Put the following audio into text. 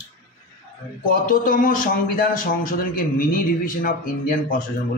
কততম সংবিধান সংশোধনীকে mini revision of Indian Constitution?